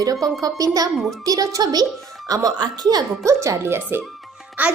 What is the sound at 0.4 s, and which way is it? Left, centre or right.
A child's voice, right.